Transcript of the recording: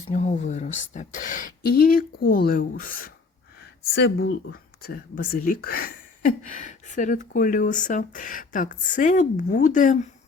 З нього виросте. І колеус. Це базилік серед колеуса. Так, це буде.